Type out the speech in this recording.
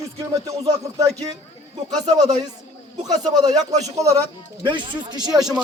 100 kilometre uzaklıktaki bu kasabadayız. Bu kasabada yaklaşık olarak 500 kişi yaşamaktadır.